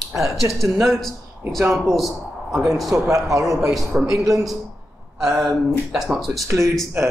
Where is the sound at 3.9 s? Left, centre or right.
Right.